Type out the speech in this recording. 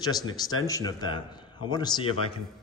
Just an extension of that. I want to see if I can